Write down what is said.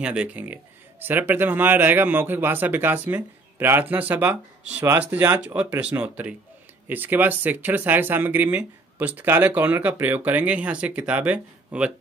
यहाँ देखेंगे। सर्वप्रथम हमारा रहेगा मौखिक भाषा विकास में प्रार्थना सभा, स्वास्थ्य जांच और प्रश्नोत्तरी। इसके बाद शिक्षण सहायक सामग्री में पुस्तकालय कॉर्नर का प्रयोग करेंगे। यहाँ से किताबें।